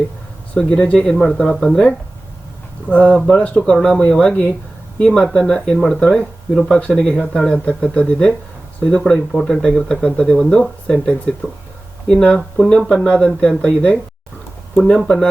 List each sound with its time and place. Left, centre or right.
0.5 s speech: centre
2.9 s speech: left